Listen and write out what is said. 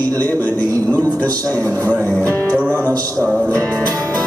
Liberty moved to San Fran to run a startup.